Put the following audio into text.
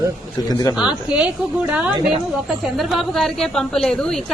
ఆ కేక్ కూడా మేము ఒక చంద్రబాబు గారికే పంపలేదు. ఇక్కడ.